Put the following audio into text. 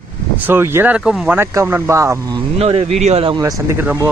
So எல்லாருக்கும் வணக்கம் நண்பா. இன்னொரு வீடியோவில் உங்களை சந்திக்கிறது ரொம்ப